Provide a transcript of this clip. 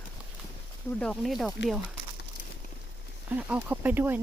ดูดอกนี้ดอกเดียว เอาเข้าไปด้วย